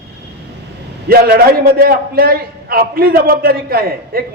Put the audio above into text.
या लढाईमध्ये आपली जबाबदारी काय आहे? एक.